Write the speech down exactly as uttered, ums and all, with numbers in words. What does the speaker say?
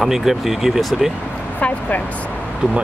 How many grams did you give yesterday? Five grams. Too much.